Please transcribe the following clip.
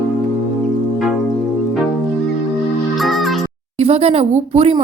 ಇವಾಗ ನಾವು ಪೂರಿ.